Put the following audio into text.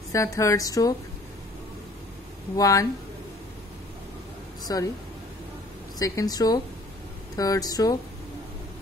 So third stroke, 1, sorry, second stroke, third stroke.